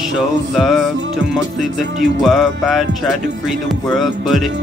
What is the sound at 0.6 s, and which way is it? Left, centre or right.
Speech, centre.